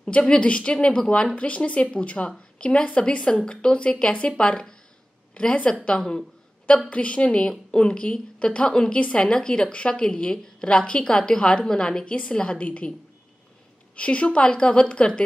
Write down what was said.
जब युधिष्ठिर ने भगवान कृष्ण से पूछा कि मैं सभी संकटों से कैसे पार रह सकता हूँ, तब कृष्ण ने उनकी तथा उनकी सेना की रक्षा के लिए राखी का त्योहार मनाने की सलाह दी थी। शिशुपाल का वध करते।